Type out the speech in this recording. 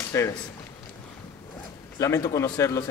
Ustedes. Lamento conocerlos.